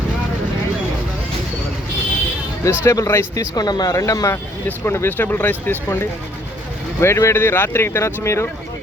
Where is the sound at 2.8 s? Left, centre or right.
Left.